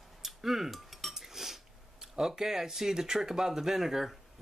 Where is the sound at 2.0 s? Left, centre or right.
Centre.